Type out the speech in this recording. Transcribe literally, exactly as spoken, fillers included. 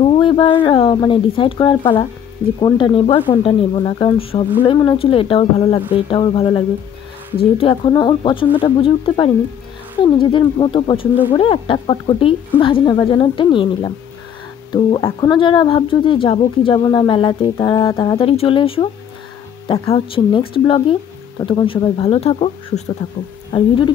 তো এবার মানে ডিসাইড করার পালা যে কোনটা নেবো আর কোনটা নেবো না, কারণ সবগুলোই মনে হচ্ছিলো এটা ওর ভালো লাগবে, এটা ওর ভালো লাগবে। যেহেতু এখনও ওর পছন্দটা বুঝে উঠতে পারিনি, তাই নিজেদের মতো পছন্দ করে একটা কটকটি বাজনা বাজানোরটা নিয়ে নিলাম। তো এখনও যারা ভাবছো যে যাবো কি যাবো না মেলাতে, তারা তাড়াতাড়ি চলে এসো। দেখা হচ্ছে নেক্সট ব্লগে। ততক্ষণ সবাই ভালো থাকো, সুস্থ থাকো। আর ভিডিওটি।